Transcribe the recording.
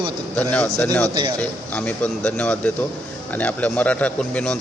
धन्यवाद, धन्यवाद तुमचे. आम्ही पण धन्यवाद देतो आणि आपल्या मराठा कुणबी नोंद.